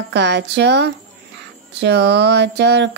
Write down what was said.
કા ચ, ચ.